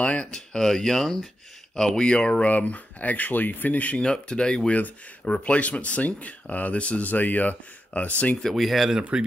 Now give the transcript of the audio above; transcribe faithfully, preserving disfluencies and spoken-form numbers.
Client uh, Young. Uh, we are um, actually finishing up today with a replacement sink. Uh, this is a, uh, a sink that we had in a previous